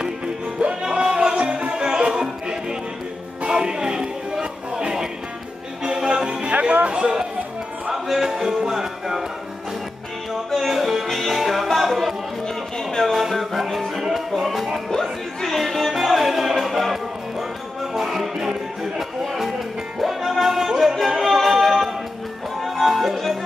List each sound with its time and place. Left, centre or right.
0.6 s music: right
6.4 s music: right
7.9 s music: centre
10.5 s music: centre
12.4 s music: centre
13.1 s music: centre